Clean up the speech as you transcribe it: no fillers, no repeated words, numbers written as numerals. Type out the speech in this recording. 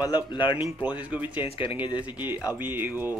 मतलब learning process को भी चेंज करेंगे। जैसे कि अभी वो।